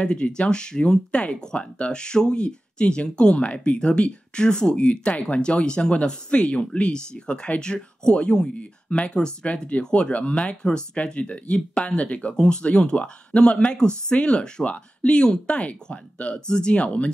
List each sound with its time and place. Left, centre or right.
0.0 s speech: left
16.3 s speech: centre
16.7 s speech: left